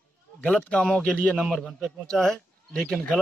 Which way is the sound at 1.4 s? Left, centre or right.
Centre.